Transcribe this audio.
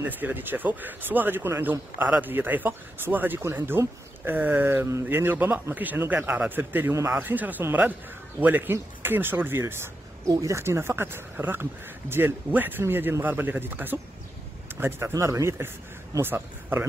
الناس اللي غادي يتشافوا، سواء غادي يكون عندهم أعراض اللي هي ضعيفة، سواء غادي يكون عندهم يعني ربما ما كاينش عندهم كاع الاعراض، فبالتالي هما ما عارفينش راسهم مرض ولكن كينشروا الفيروس. وإذا خدينا فقط الرقم ديال 1% ديال المغاربة اللي غادي يتقاسوا، غادي تعطينا 400 الف مصاب.